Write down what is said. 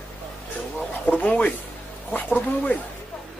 Waa wax qurban wey, wax qurban wey.